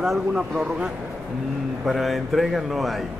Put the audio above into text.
¿Habrá alguna prórroga? Para entrega no hay.